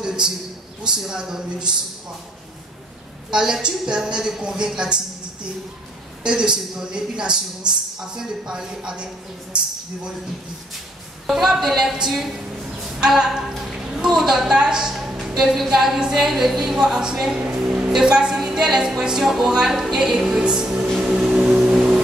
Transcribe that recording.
De Dieu vous sera donné du surcroît. La lecture permet de convaincre la timidité et de se donner une assurance afin de parler avec aisance devant le public. Le club de lecture a la lourde tâche de vulgariser le livre afin de faciliter l'expression orale et écrite.